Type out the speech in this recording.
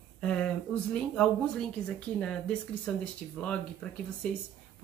Alguns links aqui na descrição deste vlog para que vocês